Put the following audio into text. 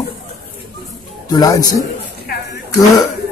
De l'ANC que